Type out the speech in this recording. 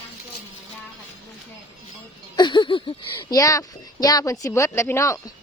ยาเพิ่นสิเบิดแล้วพี่น้อง